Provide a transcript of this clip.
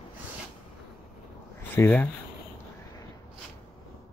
See that?